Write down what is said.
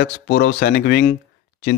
पूर्व सैनिक विंग।